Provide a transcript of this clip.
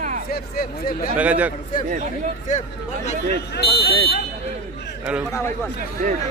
দেখা যাক।